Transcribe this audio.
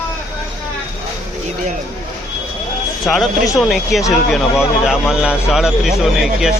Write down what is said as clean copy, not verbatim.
3781 રૂપિયાનો ભાવ છે. આ માલના 3781.